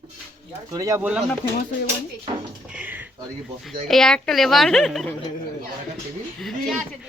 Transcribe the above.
তোরে যা বললাম না, ফেমাস হয়ে যাবো আমি। এই একটা লেবার।